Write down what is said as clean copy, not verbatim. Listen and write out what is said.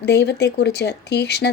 ദൈവത്തെക്കുറിച്ച് തീക്ഷ്ണ.